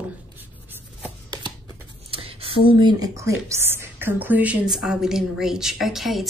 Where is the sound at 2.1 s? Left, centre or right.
Right.